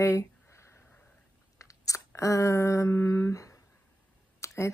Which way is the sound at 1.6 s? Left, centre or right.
Left.